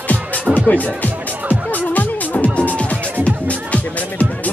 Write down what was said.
কৈছে।